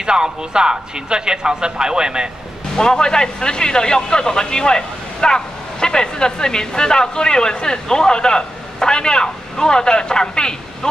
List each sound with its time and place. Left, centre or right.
0.0 s speech: centre
2.8 s speech: centre